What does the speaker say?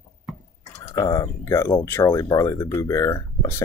Got little Charlie Barley the Boo Bear, a